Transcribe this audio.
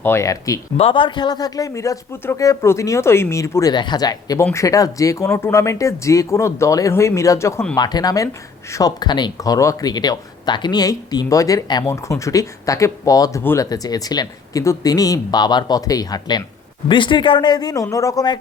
হয় আর কি। বাবার খেলা থাকলে মিরাজ পুত্রকে প্রতিনিয়তই মিরপুরে দেখা যায় এবং সেটা যে কোনো টুর্নামেন্টে যে কোনো দলের হয়ে মিরাজ যখন মাঠে নামেন সবখানেই, ঘরোয়া ক্রিকেটেও। তাকে নিয়েই টিম বয়দের এমন খুনসুটি, তাকে পথ ভুলাতে চেয়েছিলেন, কিন্তু তিনি বাবার পথেই হাঁটলেন। বৃষ্টির কারণে এদিন অন্যরকম এক।